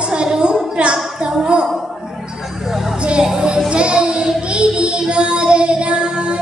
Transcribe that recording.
स्वरूप प्राप्त हो। जय जय गिरिवर।